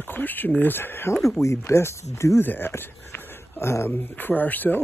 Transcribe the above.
The question is, how do we best do that for ourselves?